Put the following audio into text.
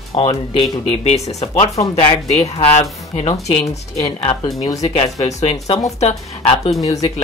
on day-to-day basis. Apart from that, they have changed in Apple Music as well. So in some of the Apple Music